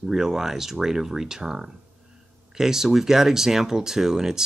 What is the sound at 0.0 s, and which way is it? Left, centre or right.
Speech, centre.